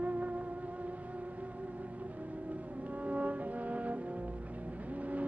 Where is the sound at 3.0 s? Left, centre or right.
Right.